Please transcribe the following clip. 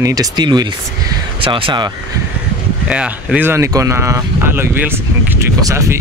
Niite steel wheels. Sawa sawa. Yeah, this one iko na alloy wheels, kitu iko safi.